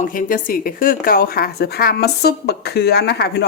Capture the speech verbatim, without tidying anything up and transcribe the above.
เห็นจังสี่ก็คือเก่าค่ะสิพามาซุปบักเขือนะคะพี่น้อง.